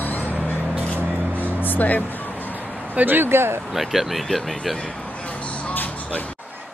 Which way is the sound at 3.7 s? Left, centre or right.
Centre.